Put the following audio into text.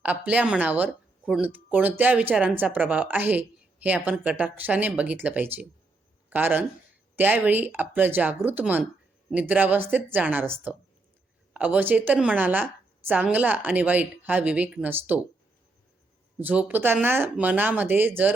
आपल्या मनावर कोणत्या विचारांचा प्रभाव आहे हे आपण कटाक्षाने बघितलं पाहिजे, कारण त्यावेळी आपलं जागृत मन निद्रावस्थेत जाणार असतं. अवचेतन मनाला चांगला आणि वाईट हा विवेक नसतो. झोपताना मनामध्ये जर